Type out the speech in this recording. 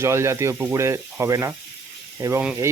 জল জাতীয় পুকুরে হবে না। এবং এই